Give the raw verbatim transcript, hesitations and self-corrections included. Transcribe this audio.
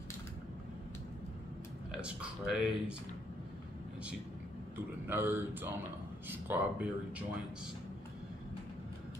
That's crazy. And she threw the nerds on the strawberry joints.